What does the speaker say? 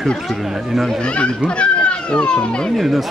Kültürüne, inancına uygun ortamların yeniden.